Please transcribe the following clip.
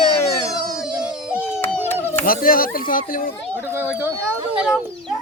হাতে হাততালি, হাততালি।